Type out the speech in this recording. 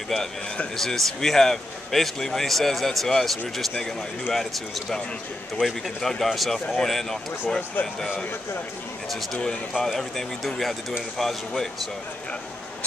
That, man. It's just we have basically when he says that to us, we're just thinking like new attitudes about the way we conduct ourselves on and off the court, and just do it in a positive. Everything we do, we have to do it in a positive way. So.